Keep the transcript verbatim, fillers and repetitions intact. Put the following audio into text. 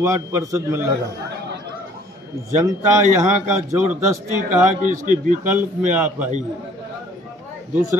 Ward परिषद में लड़ा। जनता यहाँ का जबरदस्ती कहा कि इसके विकल्प में आप आइए। दूसरा।